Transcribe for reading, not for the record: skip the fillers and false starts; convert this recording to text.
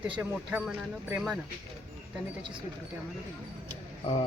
अतिशय मोठ्या मनानं, प्रेमानं त्यांनी त्याची स्वीकृती आम्हाला दिली.